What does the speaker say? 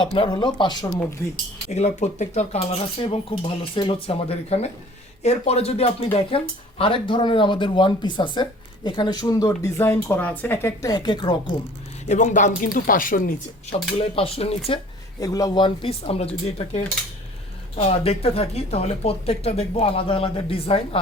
আপনার হলো 500-র মধ্যেই। এগুলোর প্রত্যেকটার কালার আছে এবং খুব ভালো সেল হচ্ছে আমাদের এখানে। এরপরে যদি আপনি দেখেন আরেক ধরনের আমাদের ওয়ান পিস আছে, এখানে সুন্দর ডিজাইন করা আছে, এক একটা এক এক রকম, এবং দাম কিন্তু 500-র নিচে, সবগুলাই 500-র নিচে। এগুলা ওয়ান পিস। আমরা যদি এটাকে দেখতে থাকি তাহলে প্রত্যেকটা দেখবো আলাদা আলাদা ডিজাইন।